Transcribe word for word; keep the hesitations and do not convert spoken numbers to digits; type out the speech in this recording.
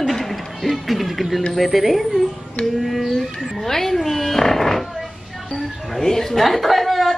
Morning! Ito.